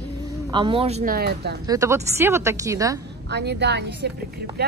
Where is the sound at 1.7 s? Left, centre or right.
Centre.